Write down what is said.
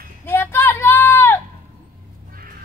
¡Tía Carla!